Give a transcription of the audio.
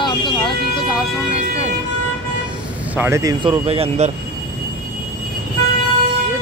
हम तो 350-400 में बेचते हैं। 350 रुपये के अंदर। ये।